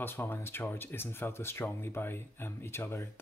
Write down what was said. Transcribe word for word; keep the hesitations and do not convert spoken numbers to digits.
Plus one minus charge isn't felt as strongly by um, each other.